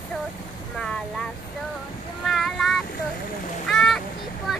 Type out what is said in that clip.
מה לעשות, מה לעשות, הקיפוד.